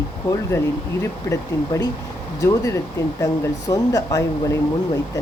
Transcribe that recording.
கோள்களின் இருப்பிடத்தின்படி ஜோதிடத்தின் தங்கள் சொந்த ஆய்வுகளை முன்வைத்தனர்.